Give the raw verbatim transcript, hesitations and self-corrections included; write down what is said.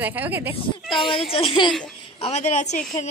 দেখাই। ওকে দেখো, তো আমাদের আমাদের আছে এখানে।